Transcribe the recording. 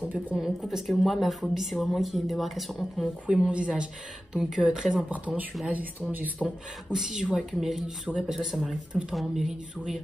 Pour mon cou, parce que moi, ma phobie, c'est vraiment qu'il y ait une démarcation entre mon cou et mon visage. Donc, très important, je suis là, j'estompe, j'estompe. Ou si je vois que mes rides du sourire, parce que ça m'arrive tout le temps, mes rides du sourire.